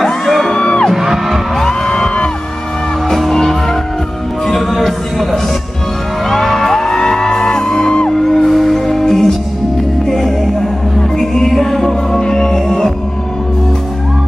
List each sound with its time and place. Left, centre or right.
0.0 s music: centre
0.5 s music: left
0.9 s music: centre
3.1 s music: centre
4.6 s a sound: centre
6.2 s music: centre
8.2 s music: centre
12.2 s music: left